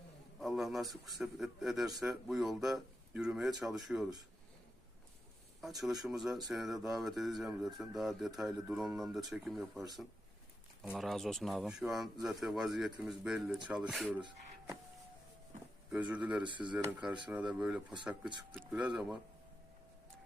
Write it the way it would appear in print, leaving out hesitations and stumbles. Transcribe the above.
Allah nasip kısmet ederse bu yolda yürümeye çalışıyoruz. Açılışımıza seni de davet edeceğim zaten. Daha detaylı drone'la da çekim yaparsın. Allah razı olsun abim. Şu an zaten vaziyetimiz belli, çalışıyoruz. Özür dileriz sizlerin karşısına da böyle pasaklı çıktık biraz ama.